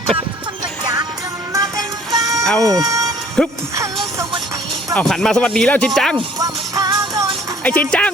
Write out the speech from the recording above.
เอา ฮึบ เอาหันมาสวัสดีแล้วชินจัง ไอชินจัง